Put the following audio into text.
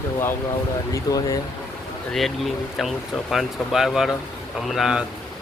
જો આવડો આવડો લીધો છે રેડમી ઊંચા ઊંચો 512 વાળો હમણાં.